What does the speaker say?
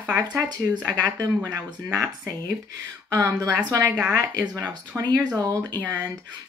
5 tattoos. I got them when I was not saved. The last one I got is when I was 20 years old, and